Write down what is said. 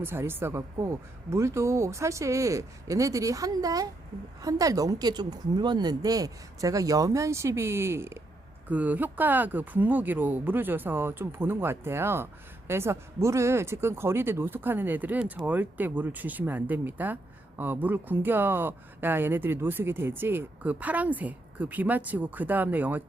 잘 있어갖고 물도 사실 얘네들이 한 달 넘게 좀 굶었는데 제가 여면시비 그 효과 그 분무기로 물을 줘서 좀 보는 것 같아요. 그래서 물을 지금 거리대 노숙하는 애들은 절대 물을 주시면 안 됩니다. 물을 굶겨야 얘네들이 노숙이 되지. 그 파랑새, 그 비 맞히고 그 다음날 영하.